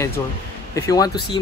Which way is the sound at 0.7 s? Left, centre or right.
Centre.